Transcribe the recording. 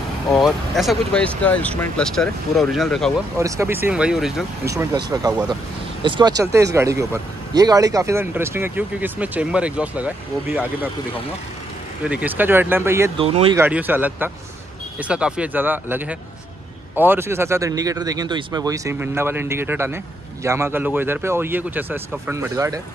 और ऐसा कुछ भाई इसका इंस्ट्रूमेंट क्लस्टर है, पूरा ओरिजिनल रखा हुआ, और इसका भी सेम वही original instrument cluster रखा हुआ था। इसके बाद चलते हैं इस गाड़ी के ऊपर। ये गाड़ी काफ़ी ज़्यादा इंटरेस्टिंग है, क्यों? क्योंकि इसमें चेम्बर एग्जॉस्ट लगा है, वो भी आगे मैं आपको दिखाऊंगा। तो देखिए इसका जो हेडलैम्प है ये दोनों ही गाड़ियों से अलग था, इसका काफ़ी ज़्यादा अलग है। और उसके साथ साथ इंडिकेटर देखें तो इसमें वही सेम इंडा वाले इंडिकेटर डालें, यामाहा का लोगो इधर पे, और ये कुछ ऐसा इसका फ्रंट मडगार्ड है।